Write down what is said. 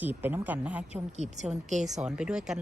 กีบไปน้ำกันนะคะ ชมกีบชมเกสรไปด้วยกัน